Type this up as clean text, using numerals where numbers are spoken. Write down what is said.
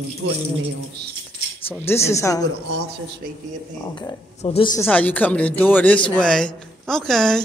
Important meals. So this is how. The office right there, Pam. Okay. So this is how you come to the door this way. Okay.